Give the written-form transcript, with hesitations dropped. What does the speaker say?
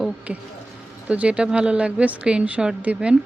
ওকে, তো যেটা ভালো লাগবে স্ক্রিনশট দিবেন।